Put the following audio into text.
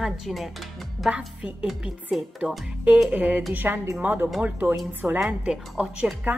Immagine baffi e pizzetto e dicendo in modo molto insolente: ho cercato.